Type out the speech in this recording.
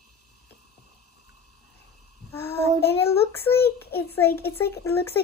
And it looks like it looks like.